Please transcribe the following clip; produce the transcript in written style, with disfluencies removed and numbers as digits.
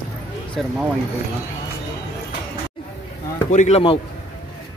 சரி, மாவு வாங்கி போயிடலாம். 1 கிலோ மாவு.